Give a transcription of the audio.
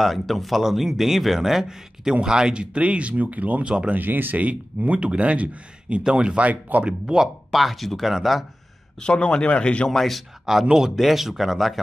Então, falando em Denver, né, que tem um raio de 3 mil quilômetros, uma abrangência aí muito grande, então ele cobre boa parte do Canadá, só não ali a região mais a nordeste do Canadá, que é